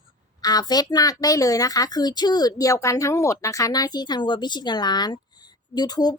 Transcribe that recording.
เฟซนาคได้เลยนะคะ คือชื่อเดียวกันทั้งหมดนะคะนาคที่ทางรวยพิชิตเงินล้าน YouTube.